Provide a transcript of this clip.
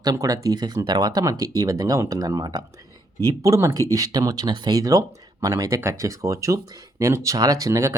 మొత్తం కూడా తీసేసిన తర్వాత మనకి ఈ విధంగా ఉంటుందన్నమాట. ఇప్పుడు మనకి ఇష్టం వచ్చిన సైజులో మనమైతే కట్ చేసుకోవచ్చు. నేను చాలా చిన్నగా.